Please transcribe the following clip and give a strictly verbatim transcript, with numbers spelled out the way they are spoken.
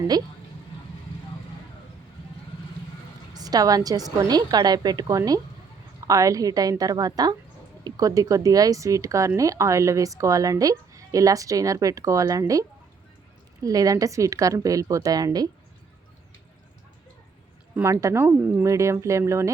Stove on చేసుకొని కడాయి పెట్టుకొని oil heat అయిన తర్వాత కొద్ది కొద్దిగా ఈ స్వీట్ కార్న్ని ఆయిల్లో వేసుకోవాలండి. ఇలా స్ట్రెయినర్ పెట్టుకోవాలండి, లేదంటే స్వీట్ కార్న్ పేలిపోతాయండి. మంటను మీడియం ఫ్లేమ్లోనే.